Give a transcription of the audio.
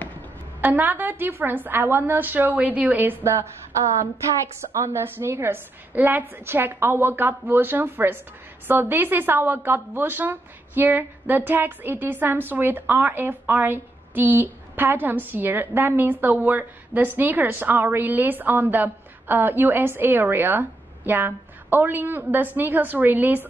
Another difference I want to show with you is the tags on the sneakers. Let's check our God version first. So this is our God version. Here, the tags it designs with RFID patterns here. That means the sneakers are released on the US area. Yeah, only the sneakers released.